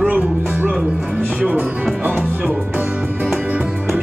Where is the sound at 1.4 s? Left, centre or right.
Right.